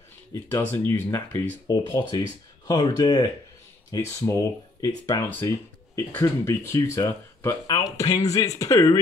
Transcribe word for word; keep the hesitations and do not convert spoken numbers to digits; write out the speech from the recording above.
It doesn't use nappies or potties. Oh dear. It's small, it's bouncy, it couldn't be cuter, but out pings its poo.